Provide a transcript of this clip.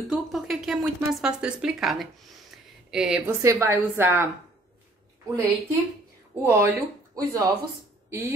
YouTube, porque aqui é muito mais fácil de explicar, né? Você vai usar o leite, o óleo, os ovos e